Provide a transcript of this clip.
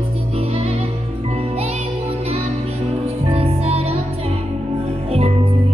To be heard, they will not be pushed aside or turned into.